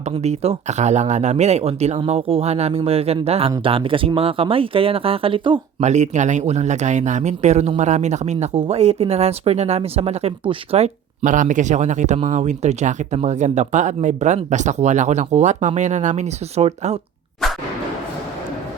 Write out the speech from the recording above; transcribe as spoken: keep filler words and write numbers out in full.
Dito. Akala nga namin ay unti lang ang makukuha naming magaganda. Ang dami kasing mga kamay kaya nakakalito. Maliit nga lang yung unang lagayan namin pero nung marami na kami nakuha eh tinransfer na namin sa malaking push cart. Marami kasi ako nakita mga winter jacket na magaganda pa at may brand. Basta kuha lang ako ng kuha at mamaya na namin isusort out.